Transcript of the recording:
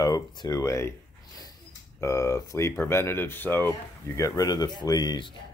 To a flea preventative soap. You get rid of the fleas.